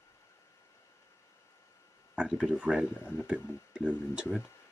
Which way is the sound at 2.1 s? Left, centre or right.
Centre.